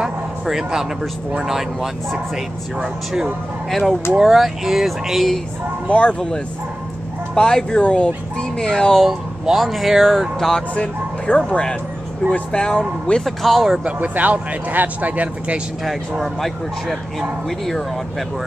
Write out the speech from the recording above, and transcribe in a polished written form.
Her impound number is 4916802. And Aurora is a marvelous 5-year-old female long-hair dachshund, purebred, who was found with a collar but without attached identification tags or a microchip in Whittier on February